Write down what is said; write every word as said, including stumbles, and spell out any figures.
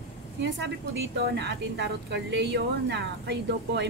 Sinasabi po dito na ating tarot card, Leo, na kayo daw po ay